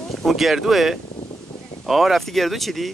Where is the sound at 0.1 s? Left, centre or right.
Centre.